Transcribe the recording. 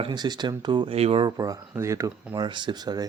Marking ছিষ্টেমটো এইবাৰৰ পৰা যিহেতু আমাৰ চিফ ছাৰে।